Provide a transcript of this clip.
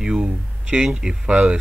You change a file.